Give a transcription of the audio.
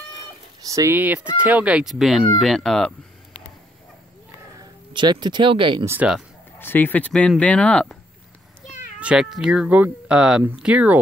See if the tailgate's been bent up. Check the tailgate and stuff. See if it's been bent up. Check your gear.